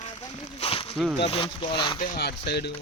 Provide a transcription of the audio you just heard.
ఇంకా పెంచుకోవాలంటే అటు సైడ్.